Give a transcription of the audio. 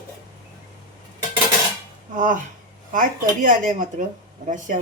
हा काय तरी आले मात्र रश्यावर.